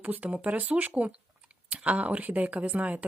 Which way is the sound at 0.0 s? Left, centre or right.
Right.